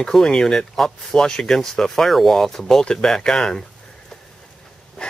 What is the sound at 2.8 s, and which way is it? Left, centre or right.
Speech, centre.